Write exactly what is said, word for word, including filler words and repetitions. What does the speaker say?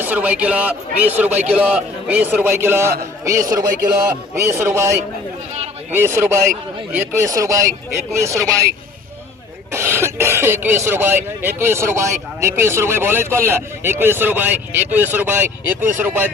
रुपये किलो, वीस रुपये किलो, वीस रुपये किलो, वीस रुपये किलो, वीस रुपये, वीस रुपये, एकवीस रुपये, एकवीस रुपये, एकवीस रुपये, एकवीस रुपये, एकवीस रुपये. बोलायचं कोणाला? एकवीस रुपये, एकवीस रुपये, एकवीस रुपये.